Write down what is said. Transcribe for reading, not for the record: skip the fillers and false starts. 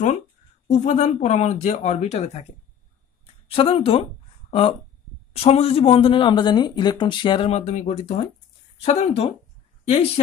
উপাদান পরমাণু যে অরবিটালে থাকে। সাধারণত সমযোজী বন্ধনের আমরা জানি ইলেকট্রন শেয়ারের মাধ্যমে গঠিত হয়। সাধারণত এই।